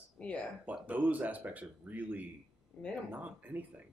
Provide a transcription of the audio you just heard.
Yeah. But those aspects are really minimal. Not anything.